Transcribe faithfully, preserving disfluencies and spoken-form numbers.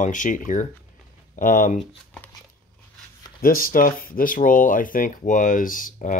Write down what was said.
Sheet here. Um, this stuff, this roll, I think was uh,